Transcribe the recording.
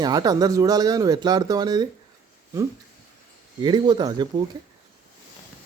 ఆట అందరు చూడాలిగా నువ్వు ఎట్లా ఆడతావు అనేది. ఏడికి పోతావు చెప్పు ఊకే.